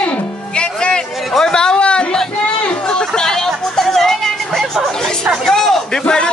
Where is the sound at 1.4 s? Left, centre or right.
Centre.